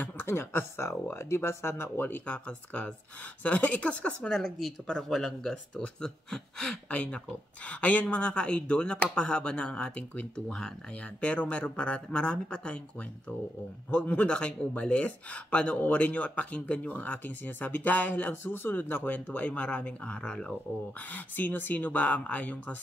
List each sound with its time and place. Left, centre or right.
0.0 s speech: left; by 12.8 s centre
13.8 s speech: centre
21.1 s speech: left